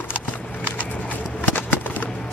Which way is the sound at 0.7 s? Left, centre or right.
Left.